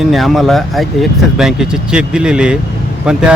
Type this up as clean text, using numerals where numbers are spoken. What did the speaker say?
त्यांनी आम्हाला ॲक्सिस बँकेचे चेक दिलेले आहे, पण त्या.